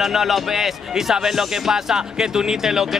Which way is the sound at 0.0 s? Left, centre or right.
Centre.